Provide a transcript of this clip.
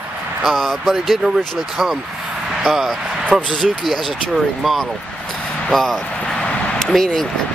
But it didn't originally come from Suzuki as a touring model, meaning